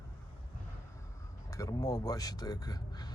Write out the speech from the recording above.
Кермо, бачите, яке.